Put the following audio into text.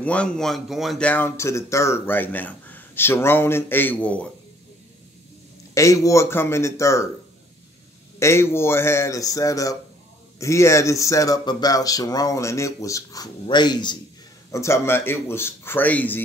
1-1 going down to the third right now. Sharrron and A-Ward. A-Ward coming to third. A-Ward had a setup. He had his setup about Sharrron, and it was crazy. I'm talking about it was crazy.